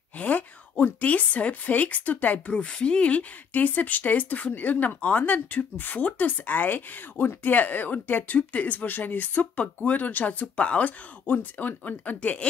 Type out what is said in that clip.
Hä? Und deshalb fakest du dein Profil, deshalb stellst du von irgendeinem anderen Typen Fotos ein und der Typ, der ist wahrscheinlich super gut und schaut super aus und der